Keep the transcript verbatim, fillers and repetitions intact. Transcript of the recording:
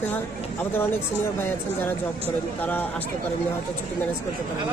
হয়। আমাদের অনেক সিনিয়র ভাই আছেন যারা জব করেন, তারা আসতে পারেননি, হয়তো ছুটি ম্যানেজ করতে পারেন।